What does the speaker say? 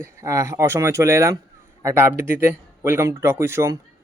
অসময় চলে এলাম একটা আপডেট দিতে। Welcome to talk with Som.